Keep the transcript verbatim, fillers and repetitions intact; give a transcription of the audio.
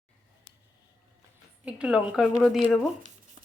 একটু লঙ্কার গুঁড়ো দিয়ে দেবো।